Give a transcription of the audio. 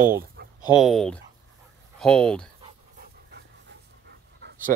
Hold, hold, hold. Set.